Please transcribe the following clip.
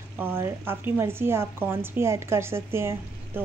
और आपकी मर्ज़ी, आप कॉर्न्स भी ऐड कर सकते हैं। तो।